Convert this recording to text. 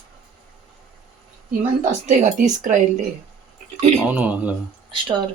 ఈ మంత్ వస్తాయిగా, తీసుకురా వెళ్ళి. అవును అసలు. స్టార్.